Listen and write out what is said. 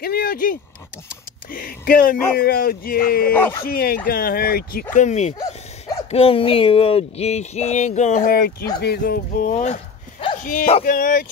Come here, OG. Come here, OG. She ain't gonna hurt you. Come here. Come here, OG. She ain't gonna hurt you, big old boy. She ain't gonna hurt.